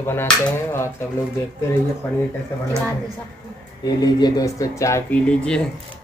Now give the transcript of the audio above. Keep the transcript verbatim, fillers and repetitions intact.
बनाते हैं और सब लोग देखते रहिए पनीर कैसे बनाते हैं। ये लीजिए दोस्तों, चाय पी लीजिए।